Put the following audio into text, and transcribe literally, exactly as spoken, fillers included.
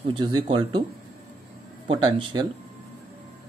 Which is equal to potential.